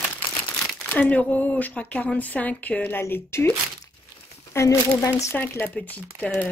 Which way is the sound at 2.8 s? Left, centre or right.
Left.